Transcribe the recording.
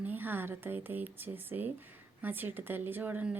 హారతి అయితే ఇచ్చేసి మా చిట్టు తల్లి చూడండి.